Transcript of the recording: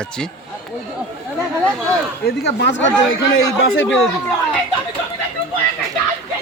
যাচ্ছি। এদিকে বাঁশ কাটতে, এখানে এই বাসে বেঁধে দিবি।